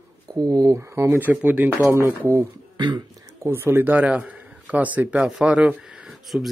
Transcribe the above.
Am început din toamnă cu consolidarea casei pe afară, sub